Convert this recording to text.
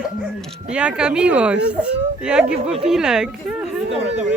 Jaka miłość! Jaki pupilek! Dobra, dobra.